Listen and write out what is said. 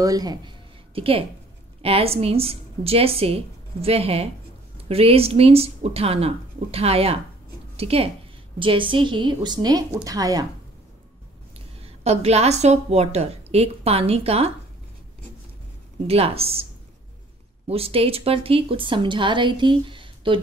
Girl है, ठीक है। एज मीन्स जैसे, वह, रेज्ड मीन्स उठाना, उठाया, ठीक है, जैसे ही उसने उठाया। A glass of water, एक पानी का ग्लास। वो स्टेज पर थी, कुछ समझा रही थी, तो।